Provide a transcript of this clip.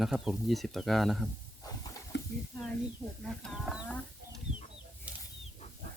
นะครับผม20ตะกร้านะครับ 25 26นะคะ